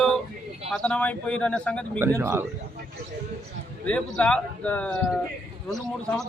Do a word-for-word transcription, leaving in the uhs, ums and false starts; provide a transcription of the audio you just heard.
పతనమైపోయారు అనే సంగతి మీకు తెలుసు. రేపు దా దా- రెండు మూడు సంవత్సరాలు.